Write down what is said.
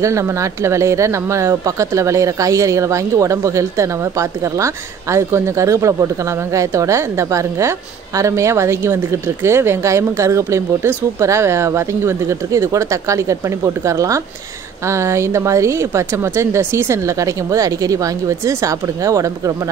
நம்ம நாட்டில் விளையிற, நம்ம பக்கத்தில் விளையிற காய்கறிகளை வாங்கி உடம்பு ஹெல்த்தை நம்ம பார்த்துக்கிறலாம். அது கொஞ்சம் கருவேப்பிலை போட்டுக்கலாம் வெங்காயத்தோட. இந்த பாருங்கள், அருமையாக வதங்கி வந்துக்கிட்டு இருக்குது. வெங்காயமும் கருவேப்பிலையும் போட்டு சூப்பராக வதங்கி வந்துக்கிட்டு இருக்குது. இது கூட தக்காளி கட் பண்ணி போட்டுக்கரலாம். இந்த மாதிரி பச்சை மொச்சை இந்த சீசனில் கிடைக்கும் போது அடிக்கடி வாங்கி வச்சு சாப்பிடுங்க, உடம்புக்கு ரொம்ப.